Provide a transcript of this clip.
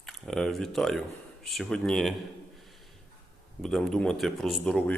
Вітаю! Сьогодні будемо думати про здоровий